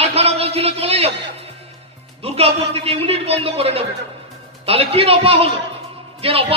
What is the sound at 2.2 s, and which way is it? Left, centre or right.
A man's voice, right.